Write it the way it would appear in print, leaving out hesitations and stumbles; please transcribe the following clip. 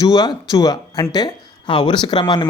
Jua చువా అంటే ఆ వరుస క్రమాన్ని.